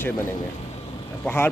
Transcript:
बने हुए हैं पहाड़।